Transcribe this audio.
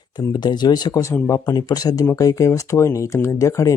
તમે બધા જોઈ શકો છો અને બાપાની પ્રસાદીમાં કઈ કઈ વસ્તુ હોય ને એ તમને દેખાડી.